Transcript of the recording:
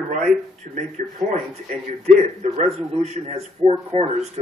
Right to make your point, and you did. The resolution has four corners to